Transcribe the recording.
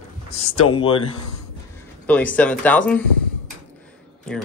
Stonewood Building 7000. Here